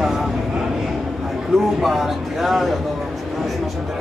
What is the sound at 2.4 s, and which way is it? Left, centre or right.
Speech, centre.